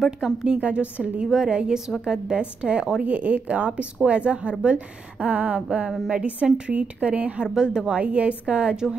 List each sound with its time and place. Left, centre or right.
0.2 s speech: centre
1.2 s speech: centre
1.5 s speech: right
3.0 s speech: right
7.5 s speech: centre